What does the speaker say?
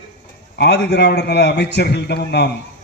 ஆதி திராவிட நல அமைச்சர்களிடமும் நாம்